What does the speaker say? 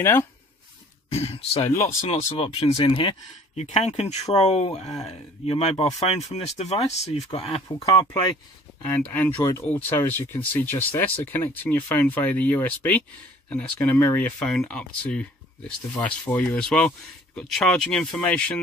Now, so lots and lots of options in here. You can control your mobile phone from this device. So you've got Apple CarPlay and Android Auto, as you can see just there. So connecting your phone via the USB, and that's going to mirror your phone up to this device for you as well. You've got charging information.